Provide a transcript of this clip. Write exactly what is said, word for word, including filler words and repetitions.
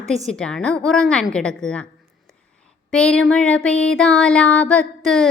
പ്രാർത്ഥിച്ചിട്ടാണ് ഉറങ്ങാൻ കിടക്കുക. പെരുമഴ പെയ്താലാപത്ത്.